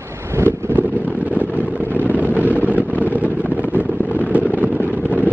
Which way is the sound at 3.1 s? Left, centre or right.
Right.